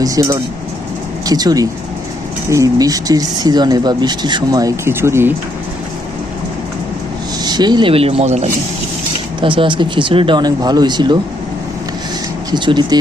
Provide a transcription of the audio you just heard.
হয়েছিল খিচুড়ি। এই বৃষ্টির সিজনে বা বৃষ্টির সময় খিচুড়ি সেই লেভেলের মজা লাগে। তাছাড়া আজকে খিচুড়িটা অনেক ভালো হয়েছিল। খিচুড়িতে।